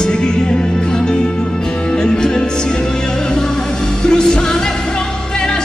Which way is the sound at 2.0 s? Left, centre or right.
Centre.